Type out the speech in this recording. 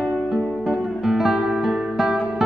(no speech)